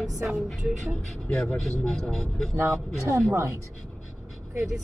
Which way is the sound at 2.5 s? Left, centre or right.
Right.